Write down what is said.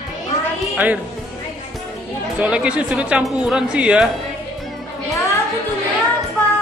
Air. Soalnya ki susunya campuran sih ya. Ya, kudunya apa?